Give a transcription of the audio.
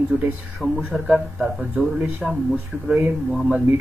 জুটে সৌম্য সরকার, তারপর জহুরুল ইসলাম, মুশফিক রহিম, মোহাম্মদ।